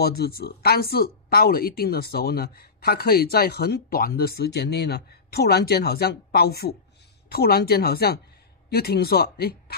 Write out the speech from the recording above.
日子，但是到了一定的时候呢，他可以在很短的时间内呢，突然间好像暴富，突然间好像又听说，诶，他。